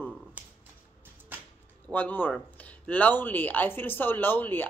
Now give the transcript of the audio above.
One more. Lonely. I feel so lonely.